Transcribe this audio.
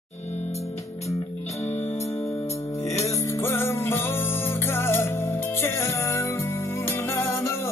Jest głęboka, ciemna noc.